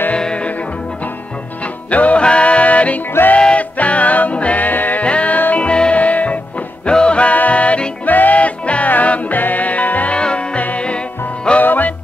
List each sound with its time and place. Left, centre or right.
0.1 s music: left
1.9 s music: left
5.0 s music: left
11.6 s music: left